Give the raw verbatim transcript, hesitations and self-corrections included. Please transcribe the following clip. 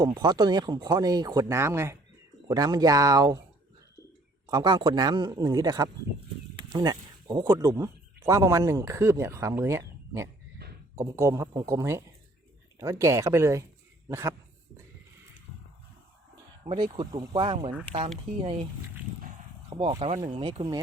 ผมเพาะต้นนี้ผมเพาะในขวดน้ำไง ขวดน้ำมันยาว ความกว้างขวดน้ำหนึ่งลิตรนะครับ นี่แหละผมก็ขุดหลุมกว้างประมาณหนึ่งคืบเนี่ยขวามือเนี่ยเนี่ย กลมๆครับกลมๆให้ แล้วก็แก่เข้าไปเลยนะครับ ไม่ได้ขุดหลุมกว้างเหมือนตามที่ใน เขาบอกกันว่าหนึ่งเมตรคูณเมตร